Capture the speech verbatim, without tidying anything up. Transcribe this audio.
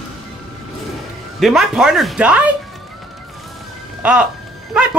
Did my partner die? Uh, my